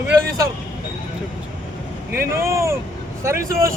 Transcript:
Video తీసాం. నేను service.